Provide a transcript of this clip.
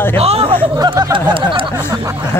Oh.